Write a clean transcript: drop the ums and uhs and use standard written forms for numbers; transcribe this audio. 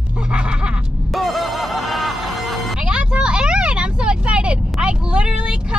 I gotta tell Aaron, I'm so excited. I literally